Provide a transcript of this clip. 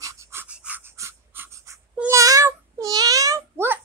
Meow, meow. What?